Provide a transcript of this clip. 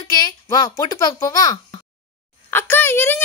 இருக்கே, வா போட்டு பார்ப்போமா? அக்கா இருங்க.